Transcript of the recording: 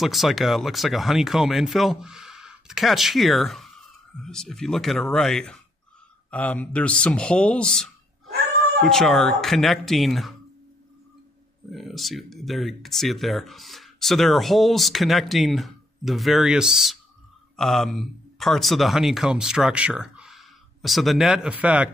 Looks like a honeycomb infill. The catch here is, if you look at it right, there's some holes which are connecting. See there, you can see it there. So there are holes connecting the various parts of the honeycomb structure. So the net effect